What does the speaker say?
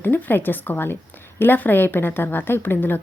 Fry చేసుకోవాలి. ఇలా fry అయిపోయిన తర్వాత ఇప్పుడు ఇందులో